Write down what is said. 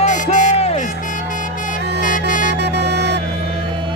Horses!